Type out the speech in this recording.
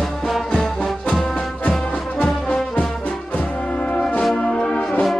(no speech)